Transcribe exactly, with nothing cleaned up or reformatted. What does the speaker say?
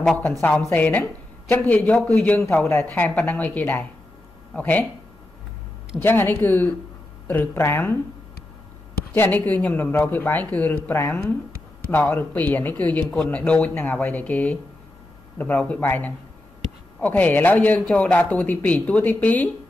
របស់កន្សោម C ហ្នឹងអញ្ចឹងភាគយកគឺយើងត្រូវតែថែមប៉ុណ្ណឹងឲ្យគេដែរ។ OK អញ្ចឹងអានេះគឺឬប្រាំចាអានេះគឺខ្ញុំតម្រូវភាគបែងគឺឬប្រាំដកឬពីរអានេះគឺយើងគុណឲ្យដូចនឹងអ្វីដែលគេតម្រូវភាគបែងហ្នឹង។ OK ឥឡូវយើងចូលដល់តួទីពីរតួទីពីរ។